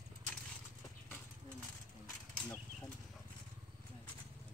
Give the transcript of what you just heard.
Đây này, lộc thân. Đây.